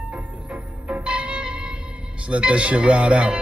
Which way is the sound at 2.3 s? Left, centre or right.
Right.